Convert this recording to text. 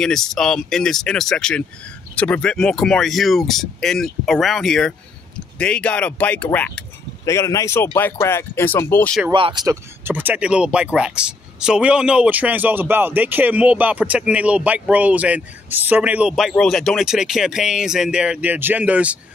In this intersection to prevent more Khamari Hughes in around here. They got a bike rack. They got a nice old bike rack and some bullshit rocks to protect their little bike racks. So we all know what TransAll's about. They care more about protecting their little bike roads and serving their little bike roads that donate to their campaigns and their agendas.